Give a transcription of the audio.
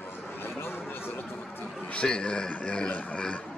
I know there's a lot of activity. Sì.